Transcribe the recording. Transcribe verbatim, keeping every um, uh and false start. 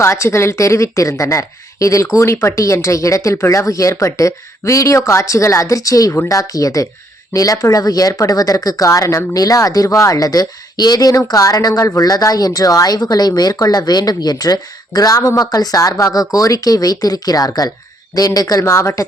காட்சிகளில் தெரிவித்திருந்தனர். இதில் கூனிப்பட்டி என்ற இடத்தில் பிளவு ஏற்பட்டு வீடியோ காட்சிகள் அதிர்ச்சியை உண்டாக்கியது. நிலப்பிளவு ஏற்படுவதற்கு காரணம் நில அதிர்வா அல்லது ஏதேனும் காரணங்கள் உள்ளதா என்று ஆய்வுகளை மேற்கொள்ள வேண்டும் என்று கிராம மக்கள் சார்பாக கோரிக்கை வைத்திருக்கிறார்கள். திண்டுக்கல் மாவட்ட.